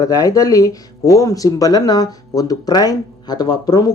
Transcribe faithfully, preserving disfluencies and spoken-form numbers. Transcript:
ಸಂಪ್ರದಾಯದಲ್ಲಿ ಓಂ ಸಿಂಬಲನ್ನು ಒಂದು ಪ್ರೈಮ್ ಅಥವಾ ಪ್ರಮುಖ.